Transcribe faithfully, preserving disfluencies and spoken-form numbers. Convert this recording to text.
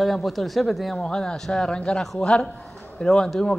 Habían puesto el césped, teníamos ganas ya de arrancar a jugar, pero bueno, tuvimos